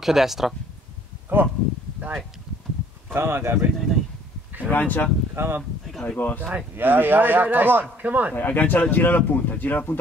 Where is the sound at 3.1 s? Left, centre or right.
Right.